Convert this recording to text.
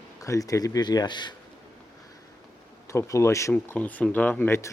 Kaliteli bir yer. Toplu ulaşım konusunda metro.